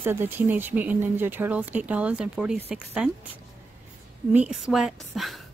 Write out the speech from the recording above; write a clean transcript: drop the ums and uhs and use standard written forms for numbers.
So the Teenage Mutant Ninja Turtles, $8.46. Meat Sweats.